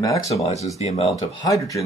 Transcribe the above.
Maximizes the amount of hydrogen.